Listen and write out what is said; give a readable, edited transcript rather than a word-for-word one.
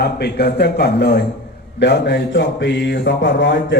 ปิดกันเสียก่อนเลย เดี๋ยวในช่วงปี